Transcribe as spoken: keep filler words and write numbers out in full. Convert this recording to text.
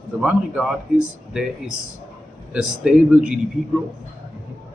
The one regard is there is a stable G D P growth.